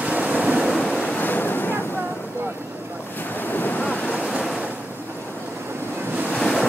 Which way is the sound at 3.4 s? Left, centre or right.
Left.